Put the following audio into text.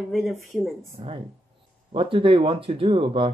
Rid of humans. Right. What do they want to do about